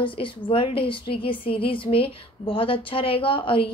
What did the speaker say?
इस world history की series में बहुत अच्छा रहेगा और।